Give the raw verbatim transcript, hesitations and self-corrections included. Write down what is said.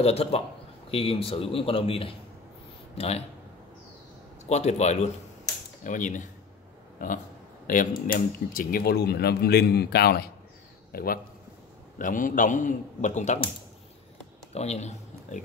Giờ thất vọng khi sở hữu những con âm ly này. Đấy, quá tuyệt vời luôn. Em có nhìn này. Đó. Đây em, em chỉnh cái volume này nó lên cao này. Đấy các bác đóng đóng bật công tắc này. Các bác nhìn này. Đấy.